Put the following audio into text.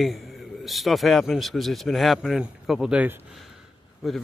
Stuff happens because it's been happening a couple days with the